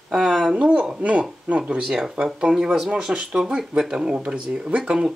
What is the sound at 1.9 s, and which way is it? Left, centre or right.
Speech, centre.